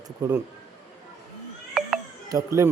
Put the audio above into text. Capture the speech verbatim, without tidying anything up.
कडून टकले.